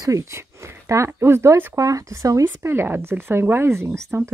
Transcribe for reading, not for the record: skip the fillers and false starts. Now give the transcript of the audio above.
Suíte, tá? Os dois quartos são espelhados, eles são iguaizinhos, tanto